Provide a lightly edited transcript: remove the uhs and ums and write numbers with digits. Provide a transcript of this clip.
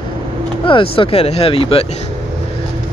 Oh, it's still kind of heavy, but